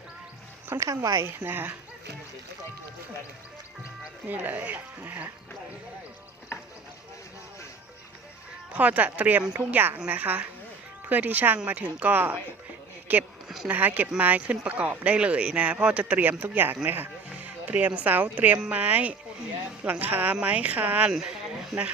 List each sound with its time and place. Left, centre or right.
0.7 s speech: right
1.5 s speech: right
4.3 s speech: right
6.5 s a sound: left
8.7 s speech: right
21.1 s speech: centre